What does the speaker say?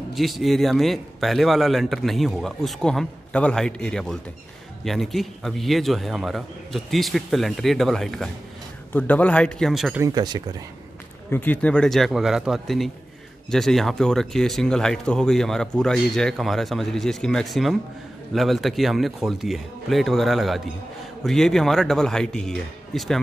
जिस एरिया में पहले वाला लेंटर नहीं होगा उसको हम double height area बोलते हैं। यानी कि अब ये जो है हमारा जो 30 फीट पे लेंटर, ये डबल हाइट का है। तो डबल हाइट की हम शटरिंग कैसे करें, क्योंकि इतने बड़े जैक वगैरह तो आते नहीं। जैसे यहाँ पे हो रखी है सिंगल हाइट तो हो गई हमारा पूरा ये जैक हमारा, समझ लीजिए इसकी मैक्सिमम लेवल तक ये हमने खोल दिए हैं, प्लेट वगैरह लगा दी है। और ये भी हमारा डबल हाइट ही है, इस पर।